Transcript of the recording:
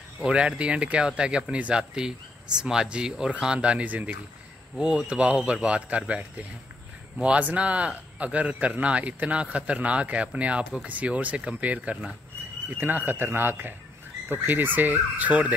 और eight the and क्या होता है कि अपनी ज़ाती, समाजी और ख़ानदानी ज़िंदगी वो तबाह बर्बाद कर बैठते हैं। मुवाज़ना अगर करना इतना ख़तरनाक है, अपने आप को किसी और से कंपेयर करना इतना ख़तरनाक है, तो फिर इसे छोड़ दें।